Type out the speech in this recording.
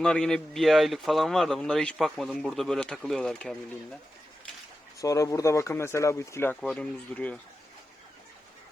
Bunlar yine bir aylık falan var da bunlara hiç bakmadım. Burada böyle takılıyorlar kendiliğinden. Sonra burada bakın mesela bitkili akvaryumumuz duruyor.